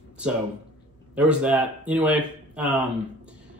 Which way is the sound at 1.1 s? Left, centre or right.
Centre.